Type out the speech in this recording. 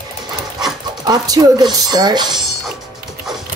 Off to a good start.